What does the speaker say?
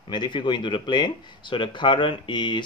Magnetic field go into the plane, so the current is